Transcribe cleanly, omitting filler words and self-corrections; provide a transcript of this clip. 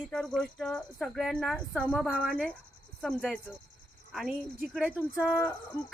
तर गोष्ट सगळ्यांना समभावाने समजायचं आणि जिकडे तुमचं.